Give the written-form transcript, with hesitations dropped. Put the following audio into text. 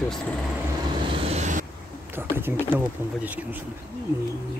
Так, этим пятнолопом водички нужно.